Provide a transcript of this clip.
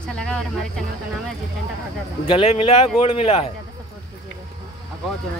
अच्छा लगा और हमारे चैनल का नाम है जितेंद्र। गले मिला है, गोड़ मिला है। ज़्यादा सपोर्ट कीजिए दोस्तों।